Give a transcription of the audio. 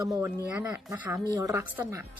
อร์โมนนี้นะคะมีลักษณะ